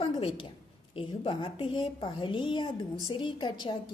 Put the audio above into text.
പങ്കുവയ്ക്കാം. യഹ് ബാത്ത് ഹേ പഹലി യാ ദൂസരി കക്ഷാ.